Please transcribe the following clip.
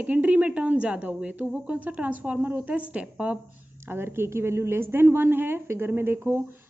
Secondary में turn ज़्यादा हुए, तो वो कौन सा ट्रांसफार्मर होता है? Step up. अगर के की value less than 1 है, फिगर में देखो।